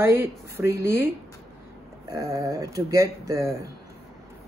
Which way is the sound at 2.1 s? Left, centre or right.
Centre.